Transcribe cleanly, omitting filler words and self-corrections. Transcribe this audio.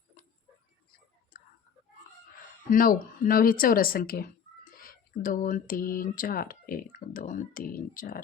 9. 9 ही चौरस संख्या. 2, 3, 4, 1, 2, 3, 4.